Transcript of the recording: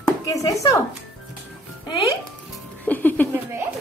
¿Qué es eso? ¿Eh? ¿Bebé?